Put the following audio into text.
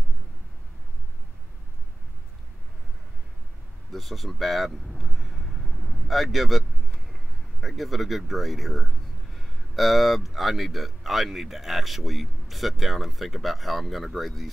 This isn't bad. I give it a good grade here. I need to actually sit down and think about how I'm going to grade these.